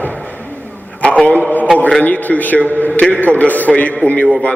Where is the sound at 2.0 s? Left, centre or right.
Left.